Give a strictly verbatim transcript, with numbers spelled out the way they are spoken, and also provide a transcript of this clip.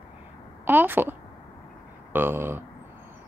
Awful. Uh.